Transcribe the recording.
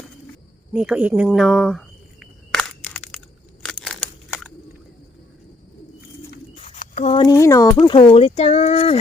นี่ก็อีกหนึ่งหนอ กอนี้หน่อเพิ่งโผล่เลยจ้า